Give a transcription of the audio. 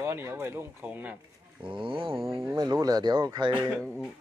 นี่เอาไว้ลงของน่ะ ไม่รู้เลยเดี๋ยวใคร